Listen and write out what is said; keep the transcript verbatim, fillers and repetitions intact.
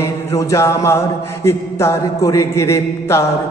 রোজা আমার ইফতার করে গ্রেপ্তার।